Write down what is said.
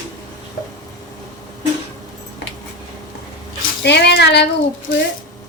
தேவையான அளவு உப்பு.